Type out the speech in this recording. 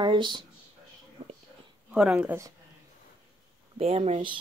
Hold on, guys. Bammers.